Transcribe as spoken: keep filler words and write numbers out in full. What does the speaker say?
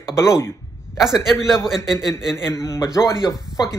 below you. That's at every level and in, in, in, in majority of fucking.